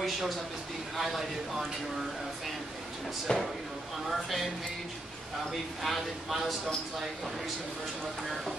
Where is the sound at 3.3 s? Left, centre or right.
Centre.